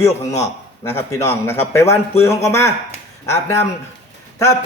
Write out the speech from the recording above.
วิวข้างนอกนะครับ พี่น้องนะครับ ไปหว่านปุ๋ยของก็มา อาบน้ำ ถ้า